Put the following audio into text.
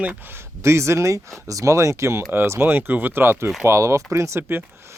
Дизельний, з маленькою витратою палива, в принципі.